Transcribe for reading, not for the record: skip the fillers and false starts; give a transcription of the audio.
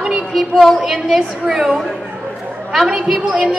Many people in this room? How many people in